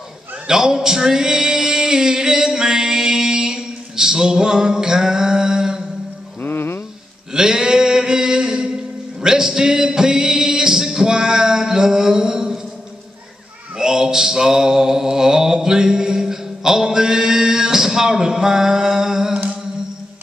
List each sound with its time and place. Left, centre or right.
0.5 s male singing: centre
6.4 s music: left
7.3 s a sound: centre
9.2 s music: centre
13.7 s mantra: centre